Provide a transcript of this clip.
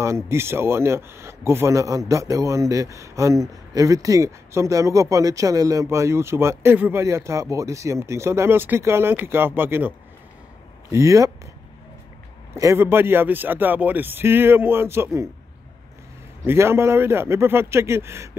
And this one yeah, governor and that the one there and everything. Sometimes I go up on the channel them on YouTube and everybody a talk about the same thing. Sometimes I just click on and click off back, you know. Yep. Everybody have this a talk about the same one something. Mi can't bother with that. Mi prefer checking.